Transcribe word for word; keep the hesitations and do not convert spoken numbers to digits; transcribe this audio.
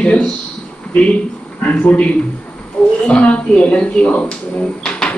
Yes, three and fourteen. We didn't have the L M T also, right?